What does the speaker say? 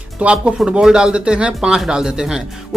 तो आपको फुटबॉल डाल देते हैं, 5 डाल देते हैं।